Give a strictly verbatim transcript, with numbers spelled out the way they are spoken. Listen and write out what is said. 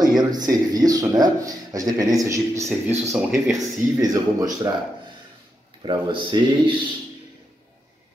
Banheiro de serviço, né? As dependências de, de serviço são reversíveis, eu vou mostrar para vocês.